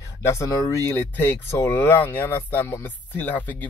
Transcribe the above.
That's not really take so long, you understand? But me still have to give